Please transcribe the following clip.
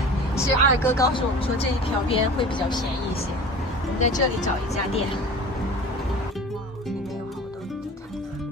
是二哥告诉我们说这一条边会比较便宜一些，我们在这里找一家店。哇，里面有好多地毯。